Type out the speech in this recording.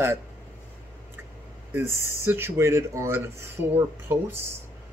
That is situated on four posts.